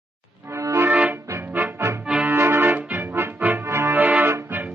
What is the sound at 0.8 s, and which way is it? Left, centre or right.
Accordion, right.